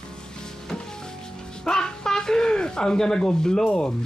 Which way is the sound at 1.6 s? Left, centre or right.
Centre.